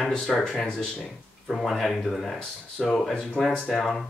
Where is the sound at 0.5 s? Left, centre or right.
Centre.